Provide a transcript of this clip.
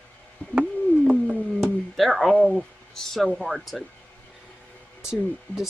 They're all so hard to